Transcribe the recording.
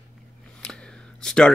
Started.